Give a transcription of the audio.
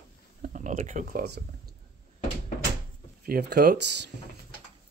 Another coat closet. If you have coats,